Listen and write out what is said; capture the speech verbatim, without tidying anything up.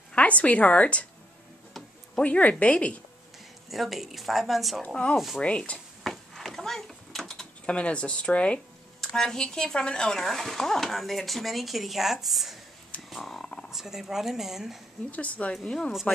Hi, sweetheart. Oh, you're a baby. Little baby, five months old. Oh, great. Come on. Come in as a stray? Um, he came from an owner. Oh. Um, they had too many kitty cats. Aww. So they brought him in. You just like, you don't look like.